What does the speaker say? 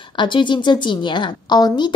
啊，最近这几年哈，